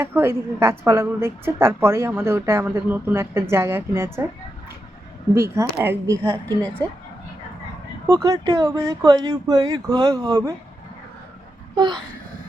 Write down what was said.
দেখো এদিকে গাছপালাগুলো দেখছো, তারপরেই আমাদের ওটা আমাদের নতুন একটা জায়গা কিনেছে, বিঘা এক বিঘা কিনেছে। ওখানটায় আমাদের কদিন পরে ঘর হবে।